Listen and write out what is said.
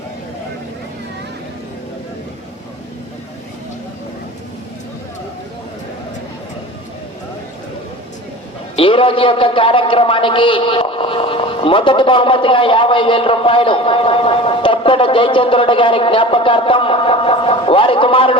ఈ రోజు యొక్క కార్యక్రమానికి మొదటి బహుమతిగా 50,000 రూపాయలు తప్పెట జయచంద్రుడు గారి జ్ఞాపకార్థం వారి కుమారుడు.